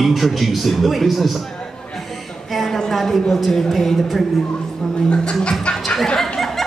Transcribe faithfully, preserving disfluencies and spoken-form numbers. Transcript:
Introducing the Wait. business. And I'm not able to pay the premium for my YouTube.